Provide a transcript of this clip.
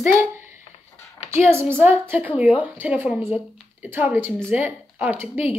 Cihazımıza takılıyor. Telefonumuza, tabletimize, artık bilgisayara.